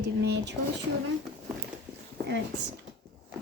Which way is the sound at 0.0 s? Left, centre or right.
Right.